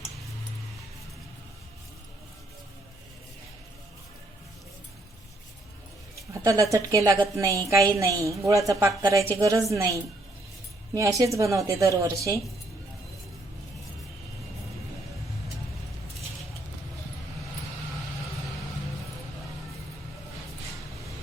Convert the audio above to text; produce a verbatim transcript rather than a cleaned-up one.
हाताला चटके लागत नाही, काही नाही, गुळाचा पाक करायची गरज नाही. मी असेच बनवते दरवर्षी.